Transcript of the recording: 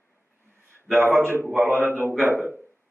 De afaceri cu valoare adăugată.